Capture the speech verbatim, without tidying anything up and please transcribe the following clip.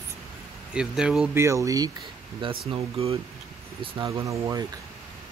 If there will be a leak, that's no good. It's not gonna work.